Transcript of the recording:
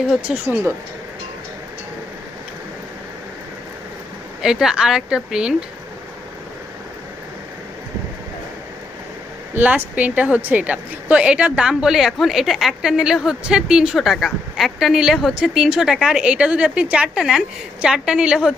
হচ্ছে সুন্দর। এটা আর একটা প্রিন্ট, লাস্ট প্রিন্টটা হচ্ছে এটা। তো এটার দাম বলে এখন, এটা একটা নিলে হচ্ছে 300 টাকা, একটা নিলে হচ্ছে 300 টাকা। আর এইটা যদি আপনি চারটা নেন, চারটা নিলে হচ্ছে